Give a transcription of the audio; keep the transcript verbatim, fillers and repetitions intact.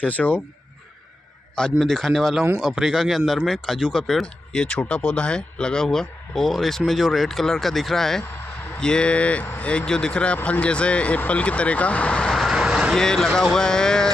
कैसे हो? आज मैं दिखाने वाला हूँ अफ्रीका के अंदर में काजू का पेड़। ये छोटा पौधा है लगा हुआ और इसमें जो रेड कलर का दिख रहा है, ये एक जो दिख रहा है फल जैसे एप्पल की तरह का, ये लगा हुआ है।